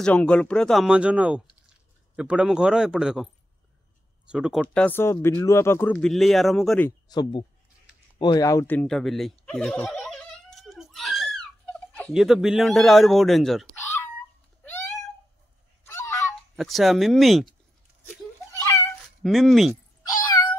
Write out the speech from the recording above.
ଜଙ୍ଗଲ ପୁରା ତ ଆମାଜନ। ଆଉ ଏପଟେ ଆମ ଘର, ଏପଟେ ଦେଖ ସେଠୁ କଟାସ ବିଲୁଆ ପାଖରୁ ବିଲେଇ ଆରମ୍ଭ କରି ସବୁ। ଓ ଆଉ ତିନିଟା ବିଲେଇ, ଇଏ ଦେଖ, ଇଏ ତ ବିଲେଇ ଠାରୁ ଆହୁରି ବହୁତ ଡେଞ୍ଜର। ଆଚ୍ଛା ମିମି, ମିମି।